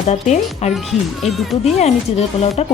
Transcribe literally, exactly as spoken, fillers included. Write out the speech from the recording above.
সাদা তেল আর ঘি, এই দুটো দিয়ে আমি চিড়ের পোলাওটা।